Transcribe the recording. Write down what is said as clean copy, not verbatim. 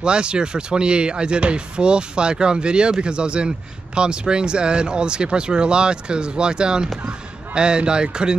Last year for 28, I did a full Flatground video because I was in Palm Springs and all the skate parks were locked because of lockdown, and I couldn't